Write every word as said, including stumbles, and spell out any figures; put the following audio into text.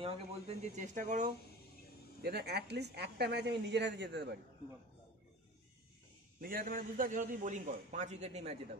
আমাকে বলতেন যে চেষ্টা করো যেন অ্যাটলিস্ট একটা ম্যাচ আমি নিজের হাতে জেতাতে পারি। নিজের হাতে মানে বুঝতে পারছো, ধরো তুমি বোলিং করো, পাঁচ উইকেট নিয়ে ম্যাচ জেতাবো।